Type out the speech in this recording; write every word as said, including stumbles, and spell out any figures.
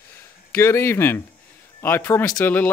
Good evening. I promised a little